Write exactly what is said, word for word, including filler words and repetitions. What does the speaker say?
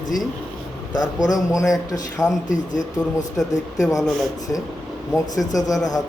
জি, তারপরেও মনে একটা শান্তি যে তরমুজটা দেখতে ভালো লাগছে। মকসেদ চাচার হাত।